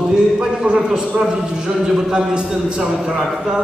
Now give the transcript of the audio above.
Pani może to sprawdzić w rządzie, bo tam jest ten cały traktat.